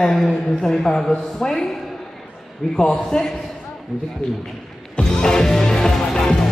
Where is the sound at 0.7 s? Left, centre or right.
Centre.